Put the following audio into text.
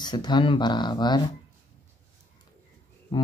धन बराबर।